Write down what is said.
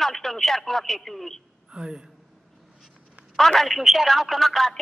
ONLF mushaar kuma siisin yiri. ONLF mushaar anu kama qaatin.